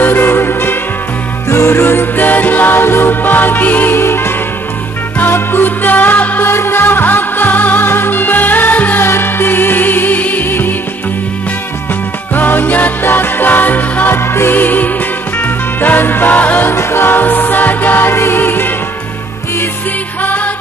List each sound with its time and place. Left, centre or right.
0.0 s music: left
4.0 s music: left
6.5 s music: left
9.0 s music: left
12.4 s music: left
16.7 s music: left
20.2 s music: left